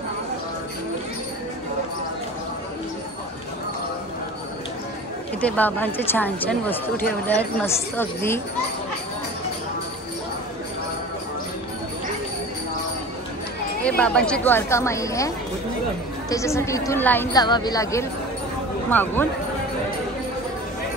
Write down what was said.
इथे बाबांचे छान छान वस्तू ठेवल्या आहेत मस्त अगदी. हे बाबांची द्वारका माई आहे, त्याच्यासाठी इथून लाईन लावावी लागेल मागून.